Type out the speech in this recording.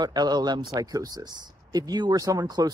LLM psychosis. If you or someone close